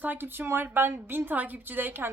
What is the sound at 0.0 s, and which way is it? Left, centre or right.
A woman's voice, right.